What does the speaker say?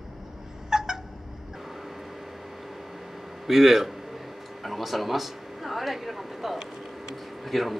Video. ¿Algo más, algo más? No, ahora quiero romper todo. Quiero romper.